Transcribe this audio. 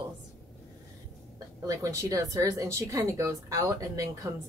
Like when she does hers, and she kind of goes out and then comes